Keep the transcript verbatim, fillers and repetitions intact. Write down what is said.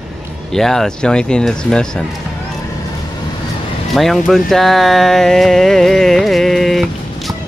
Yeah, that's the only thing that's missing. Mayong buntag!